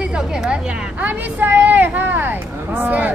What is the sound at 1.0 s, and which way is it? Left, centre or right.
Speech, right.